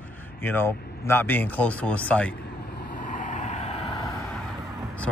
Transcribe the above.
You know, not being close to a site. So